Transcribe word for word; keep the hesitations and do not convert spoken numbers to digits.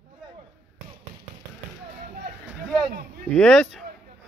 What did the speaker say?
Есть.